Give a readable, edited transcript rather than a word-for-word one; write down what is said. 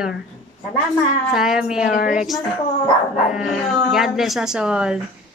Salamat. Tayo, Mayor Merry Christmas po. God bless us all.